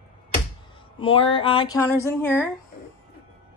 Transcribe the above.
More counters in here.